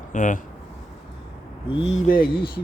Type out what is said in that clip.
예. 220.